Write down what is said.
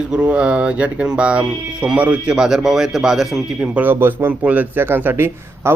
गुरु या ठिकाणी सोमवार रोजचे बाजारभाव आहेत. तर बाजार समिती पिंपळगाव बसवंत पोळ जातीच्या कांसाठी.